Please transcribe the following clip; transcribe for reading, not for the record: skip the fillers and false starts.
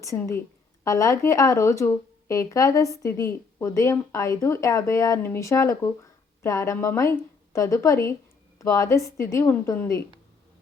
వచ్చింది. అలాగే ఆ రోజు ఏకాదశి తిథి ఉదయం 5:56 నిమిషాలకు ప్రారంభమై తదుపరి ద్వాదశి తిథి ఉంటుంది.